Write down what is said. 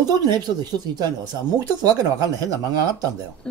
当時のエピソード一つ言いたいのはさ、もう一つわけのわかんない変な漫画があったんだよ。